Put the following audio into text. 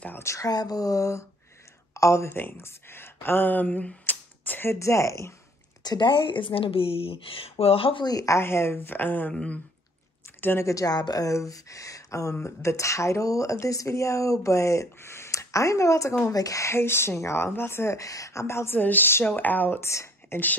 Style travel, all the things. Today is gonna be, well, hopefully I have done a good job of the title of this video, but I'm about to go on vacation, y'all. I'm about to show out and show.